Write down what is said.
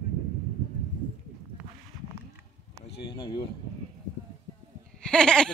Ahí sí es una víbora.